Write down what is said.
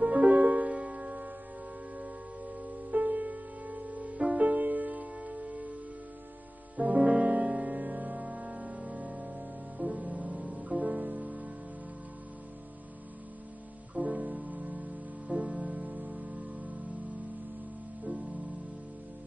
(no speech)